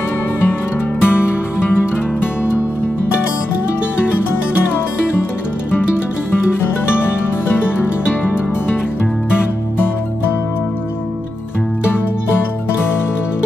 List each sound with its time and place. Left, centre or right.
1.0 s music: left
7.0 s music: left